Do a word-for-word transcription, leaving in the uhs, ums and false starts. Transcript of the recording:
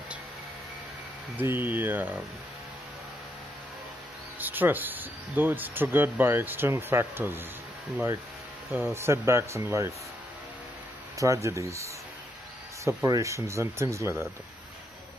The uh, stress, though it's triggered by external factors like uh, setbacks in life, tragedies, separations and things like that.